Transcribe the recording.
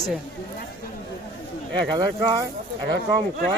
1000 কয়, 1000 কম কয়।